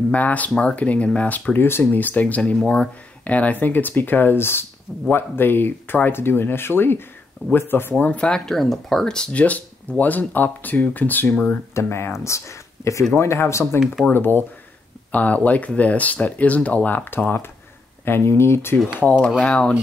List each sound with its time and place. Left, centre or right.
0.1 s speech: left
1.6 s speech: left
1.9 s speech: left
2.5 s speech: centre; by 7.9 s left
8.0 s speech: left
8.5 s speech: centre
9.4 s speech: left
11.7 s speech: left
13.1 s speech: left
14.1 s speech: left
18.9 s speech: left